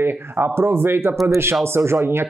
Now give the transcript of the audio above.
Aproveita para deixar o seu joinha.